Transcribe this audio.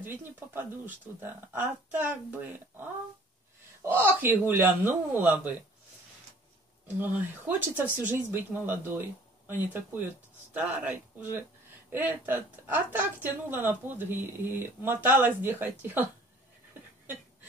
Ведь не попаду ж туда. А так бы, а? Ох, и гулянула бы. Ой, хочется всю жизнь быть молодой, а не такой вот старой уже. Этот. А так тянула на подвиги и моталась где хотела.